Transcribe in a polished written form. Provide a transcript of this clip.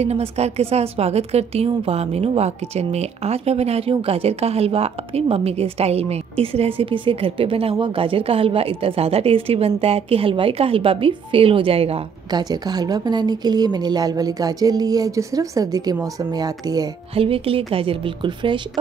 नमस्कार के साथ स्वागत करती हूँ वाह मीनू वाह किचन में। आज मैं बना रही हूँ गाजर का हलवा अपनी मम्मी के स्टाइल में। इस रेसिपी से घर पे बना हुआ गाजर का हलवा इतना ज़्यादा टेस्टी बनता है कि हलवाई का हलवा भी फेल हो जाएगा। गाजर का हलवा बनाने के लिए मैंने लाल वाली गाजर ली है जो सिर्फ सर्दी के मौसम में आती है। हलवे के लिए गाजर बिल्कुल फ्रेश और